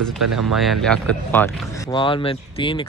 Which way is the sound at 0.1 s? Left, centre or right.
Centre.